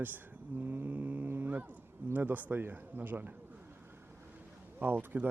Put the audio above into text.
Не достає, на жаль. Аут кидає.